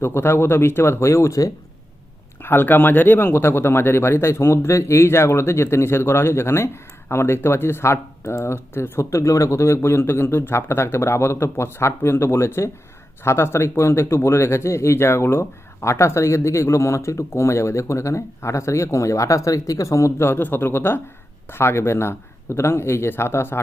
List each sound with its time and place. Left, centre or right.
0.0 s speech: left
2.4 s speech: left